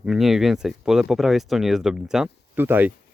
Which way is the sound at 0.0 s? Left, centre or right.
Centre.